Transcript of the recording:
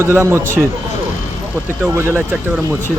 উপজেলা মসজিদ, প্রত্যেকটা উপজেলায় একটা করে মসজিদ।